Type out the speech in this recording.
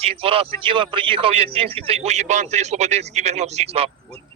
Дітвора сиділа, приїхав Ясінський, цей уїбан, цей Слободицький, вигнав всіх нахуй.